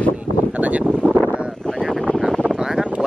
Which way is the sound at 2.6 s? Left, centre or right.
Right.